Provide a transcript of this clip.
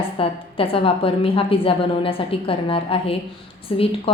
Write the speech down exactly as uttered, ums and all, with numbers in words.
असतात, त्याचा वापर मी हा पिझ्झा बनवण्यासाठी करणार आहे. स्वीट.